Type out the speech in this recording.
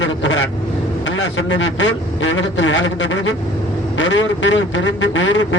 நடத்துகிறான். அல்லாஹ் சொன்னதை போல் உலகத்தில் வாழ்கின்ற பொழுது ஒருவருக்கொருவர் தெரிந்து.